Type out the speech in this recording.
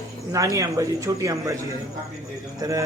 नानी अंबाजी, छोटी अंबाजी आहे. तर.